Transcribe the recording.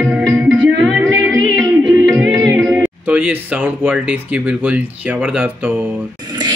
तो ये sound quality इसकी बिल्कुल ज़बरदस्त। और।